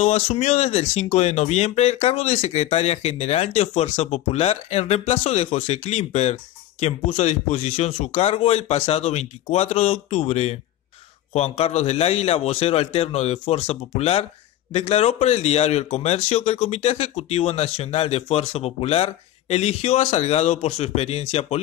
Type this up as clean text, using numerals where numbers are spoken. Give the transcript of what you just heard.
Asumió desde el 5 de noviembre el cargo de secretaria general de Fuerza Popular en reemplazo de José Chlimper, quien puso a disposición su cargo el pasado 24 de octubre. Juan Carlos del Águila, vocero alterno de Fuerza Popular, declaró para el diario El Comercio que el Comité Ejecutivo Nacional de Fuerza Popular eligió a Salgado por su experiencia política.